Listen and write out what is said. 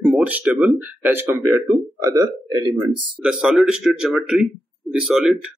more stable as compared to other elements. The solid state geometry, the solid